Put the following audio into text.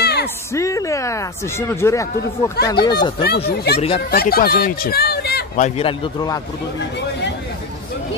Lucília, assistindo direto de Fortaleza. Tamo junto, obrigado por estar aqui com a gente. Vai vir ali do outro lado pro domínio.